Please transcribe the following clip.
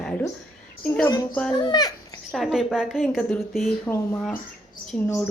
ఇంకా భూపాల్ స్టార్ట్ అయిపోయాక ఇంకా ధృతి, హోమ, చిన్నోడు.